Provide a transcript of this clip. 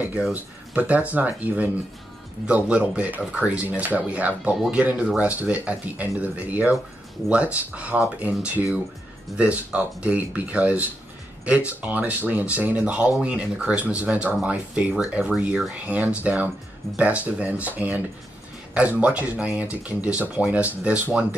It goes, but that's not even the little bit of craziness that we have, but we'll get into the rest of it at the end of the video. Let's hop into this update because it's honestly insane, and the Halloween and the Christmas events are my favorite every year, hands down, best events. And as much as Niantic can disappoint us, this one,